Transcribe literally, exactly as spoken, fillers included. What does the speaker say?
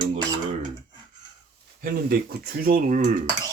이런 거를 했는데 그 주소를.